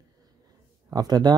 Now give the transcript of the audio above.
After that,